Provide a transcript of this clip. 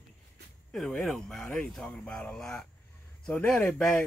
Anyway, it don't matter. I ain't talking about a lot. So now they're back.